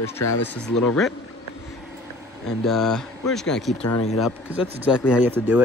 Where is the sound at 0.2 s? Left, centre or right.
Left.